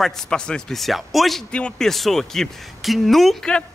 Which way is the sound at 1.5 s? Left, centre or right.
Centre.